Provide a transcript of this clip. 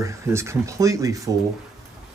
Is completely full.